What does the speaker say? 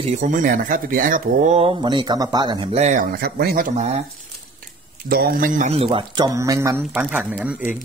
ถีคนเมืองเหนือนะครับ ปี้ๆ อ้ายครับผม วันนี้กลับมาปะกั๋นแหมแล้วนะครับ วันนี้เฮาจะมาดองแมงมันหรือว่าจ่อมแมงมันตางภาคเหนือนั่นเอง